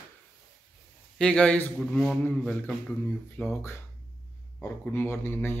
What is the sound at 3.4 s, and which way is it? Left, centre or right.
Speech, centre.